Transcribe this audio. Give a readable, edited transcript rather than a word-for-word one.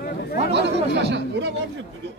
Mana bu kurasha.